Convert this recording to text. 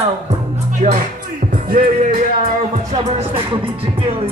Yo. Yeah. Much love and respect to DJ Kill.